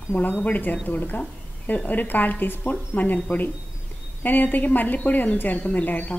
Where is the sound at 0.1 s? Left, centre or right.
Left.